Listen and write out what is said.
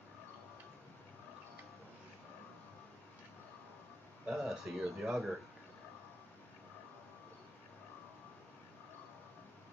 Ah, so you're the augur.